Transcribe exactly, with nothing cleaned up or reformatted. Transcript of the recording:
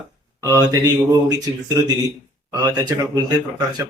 अ, त्यांनी उडवाउडीची उत्तरं दिली. अ, त्याच्याकडे कोणत्याही प्रकारच्या.